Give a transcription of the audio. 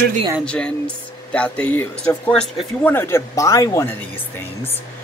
These are the engines that they used. Of course, if you wanted to buy one of these things,